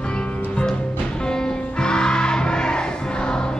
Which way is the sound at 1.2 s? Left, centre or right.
Centre.